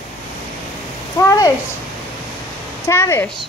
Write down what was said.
Tavish! Tavish!